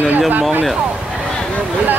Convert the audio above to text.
ញញឹមហ្មងនេះ។